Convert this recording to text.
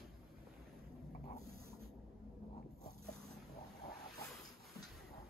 (no speech)